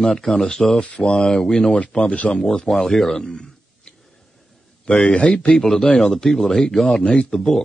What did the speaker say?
That kind of stuff, why, we know it's probably something worthwhile hearing. The hate people today are the people that hate God and hate the book.